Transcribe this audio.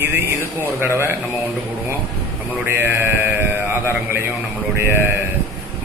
இதுக்கும் ஒரு தடவை நம்ம ஒன்று கூடுவோம். நம்மளுடைய ஆதாரங்களையும் நம்மளுடைய